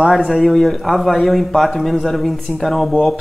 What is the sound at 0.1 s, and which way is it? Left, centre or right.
Speech, centre.